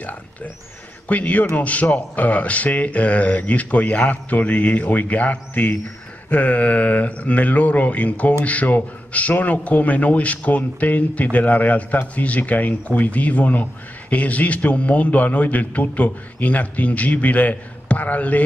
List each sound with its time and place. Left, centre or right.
1.0 s a man's voice: left